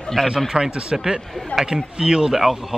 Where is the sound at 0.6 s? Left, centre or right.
Right.